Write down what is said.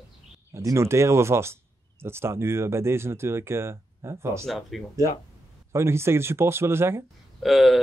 Ja, die noteren we vast. Dat staat nu bij deze natuurlijk vast. Nou, prima. Ja. Zou je nog iets tegen de supporters willen zeggen?